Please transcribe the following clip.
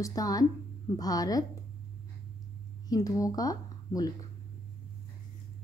हिंदुस्तान, भारत, हिंदुओं का मुल्क।